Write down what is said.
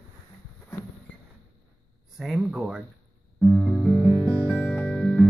Same chord.